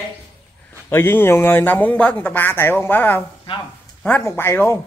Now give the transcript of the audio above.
Rồi với nhiều người người ta muốn bớt người ta 3 triệu không bớt không? Không. Hết một bầy luôn.